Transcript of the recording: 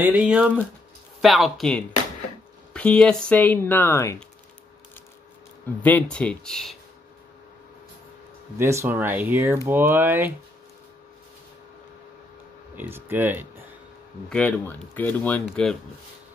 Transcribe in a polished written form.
Millennium Falcon, PSA 9, vintage. This one right here, boy, is good. Good one, good one, good one.